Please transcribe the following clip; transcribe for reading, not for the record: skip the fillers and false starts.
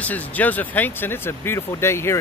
This is Joseph Hanks, and it's a beautiful day here.